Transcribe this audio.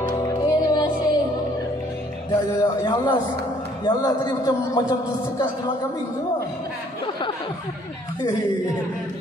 Terima kasih. Ya. Yang last tadi macam tersekat tulang kambing tu.